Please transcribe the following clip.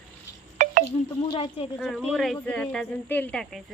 अजून तर मुरायचं आहे त्याच्यात तेल वगैरे. मुरायचं आता, अजून तेल टाकायचं.